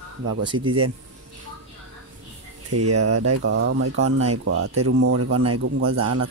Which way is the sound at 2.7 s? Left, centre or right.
Right.